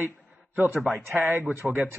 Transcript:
Filter by tag, which we'll get to.